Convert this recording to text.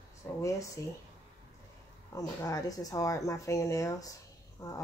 So we'll see. Oh my God, this is hard. My fingernails are